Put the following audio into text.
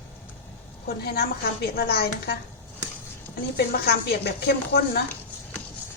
คนให้น้ำมะขามเปียกละลายนะคะ อันนี้เป็นมะขามเปียกแบบเข้มข้นนะ